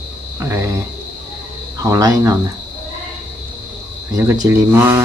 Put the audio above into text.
Haus laib no na. Yog koj cia li muab.